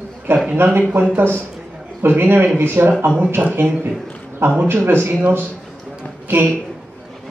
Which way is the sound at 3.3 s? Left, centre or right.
Right.